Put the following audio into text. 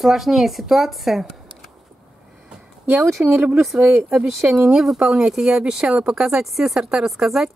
Сложнее ситуация. Я очень не люблю свои обещания не выполнять. И я обещала показать все сорта, рассказать.